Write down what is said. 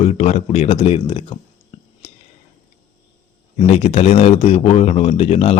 போயிட்டு வரக்கூடிய இடத்துல இருந்திருக்கும். இன்றைக்கு தலைநகரத்துக்கு போக வேண்டும் என்று சொன்னால்.